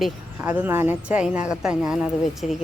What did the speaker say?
അത് നനച്ച് അതിനകത്താണ് ഞാനത് വെച്ചിരിക്കുന്നത്.